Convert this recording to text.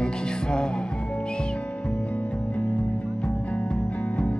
Qui fâche.